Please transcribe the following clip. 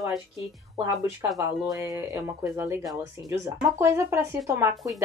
Eu acho que o rabo de cavalo é uma coisa legal, assim, de usar. Uma coisa pra se tomar cuidado.